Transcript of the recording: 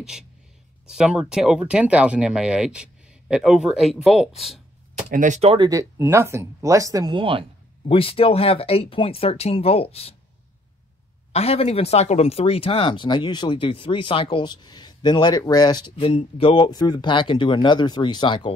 Some are over 10,000 mAh at over 8 volts. And they started at nothing, less than 1. We still have 8.13 volts. I haven't even cycled them 3 times, and I usually do 3 cycles, then let it rest, then go through the pack and do another 3 cycles.